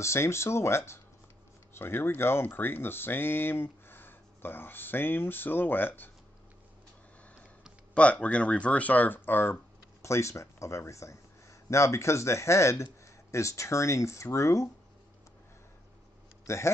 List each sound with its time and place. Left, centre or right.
0.0 s speech: left
7.9 s speech: centre
10.0 s speech: left
16.4 s speech: left